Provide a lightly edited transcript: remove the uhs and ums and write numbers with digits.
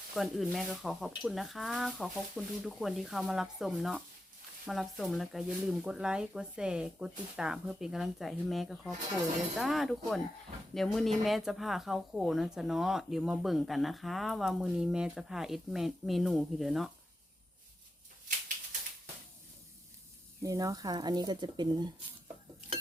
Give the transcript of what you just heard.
ก่อนอื่นแม่ก็ขอขอบคุณนะคะ ขอขอบคุณทุกๆคนที่เข้ามารับชมเนาะ มารับชมแล้วก็อย่าลืมกดไลค์ กดแชร์ กดติดตามเพื่อเป็นกำลังใจให้แม่กับครอบครัวด้วยจ้าทุกคน เดี๋ยวมื้อนี้แม่จะพาเข้าครัวเนาะจ้ะเนาะ เดี๋ยวมาเบิ่งกันนะคะ ว่ามื้อนี้แม่จะพาเฮ็ดเมนูพีเหลือเนาะ นี่เนาะค่ะ อันนี้ก็จะเป็น